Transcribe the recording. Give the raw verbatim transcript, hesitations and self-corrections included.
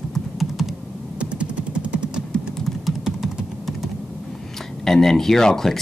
And then here I'll click